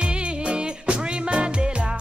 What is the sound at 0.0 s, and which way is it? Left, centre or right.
Music, right.